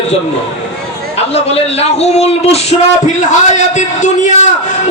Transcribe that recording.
জন্য। আল্লাহ বলেন লাহুমুল বুশরা ফিল হায়াতিদ দুনিয়া।